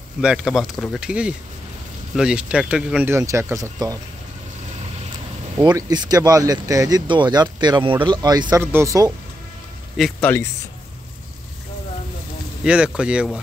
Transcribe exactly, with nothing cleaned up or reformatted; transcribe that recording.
बैठ कर बात करोगे, ठीक है जी। लो जी, ट्रैक्टर की कंडीशन चेक कर सकते हो आप। और इसके बाद लेते हैं जी दो हज़ार तेरह मॉडल आइसर दो सौ इकतालीस। ये देखो जी एक बार।